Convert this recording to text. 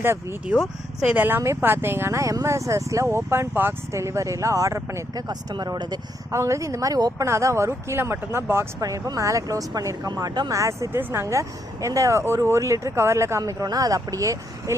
இந்த video. So இதெல்லாமே பார்த்தீங்கன்னா எம்எஸ்எஸ்ல ஓப்பன் பாக்ஸ் டெலிவரியில் ஆர்டர் பண்ணியிருக்க கஸ்டமரோடது. அவங்களுக்கு இந்த மாதிரி ஓப்பனாக தான் வரும். கீழே மட்டும்தான் பாக்ஸ் பண்ணியிருப்போம், மேலே க்ளோஸ் பண்ணியிருக்க மாட்டோம். As it is நாங்கள் எந்த ஒரு லிட்டர் கவரில் காமிக்கிறோன்னா அது அப்படியே.